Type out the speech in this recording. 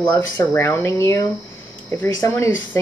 Love surrounding you. If you're someone who's